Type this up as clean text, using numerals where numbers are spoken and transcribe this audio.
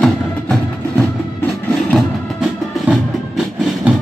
(no speech)